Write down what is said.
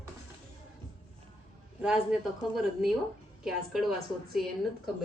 રાજને તો ખબર જ નહીં હો કે આજ કડવા ચોથ છે, એને નથી ખબર.